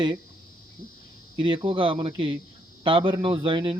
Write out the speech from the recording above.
ఇది ఎక్కువగా మనకి టాబర్నోజైనిన్.